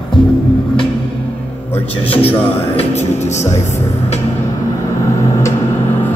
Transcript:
Or just try to decipher.